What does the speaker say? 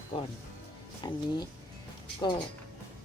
ก่อน อันนี้ ก็